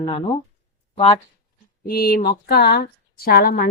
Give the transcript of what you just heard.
ఉన్నాను. ఈ మొక్క చాలా.